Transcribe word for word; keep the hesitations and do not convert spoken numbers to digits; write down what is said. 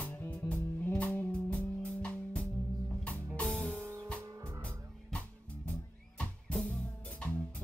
(no speech)